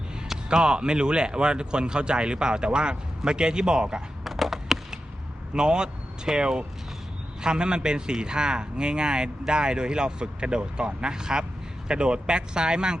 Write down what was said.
ก็ไม่รู้แหละว่าคนเข้าใจหรือเปล่า แต่ว่าเมื่อกี้ที่บอกอะ nose tail ทำให้มันเป็นสี่ท่าง่าย ๆ ได้โดยที่เราฝึกกระโดดก่อนนะครับ กระโดด back ซ้ายมั่ง